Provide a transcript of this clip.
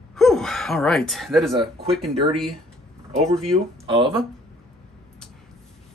Whew, all right, that is a quick and dirty overview of